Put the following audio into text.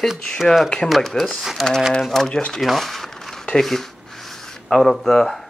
Package came like this, and I'll just, you know, take it out of the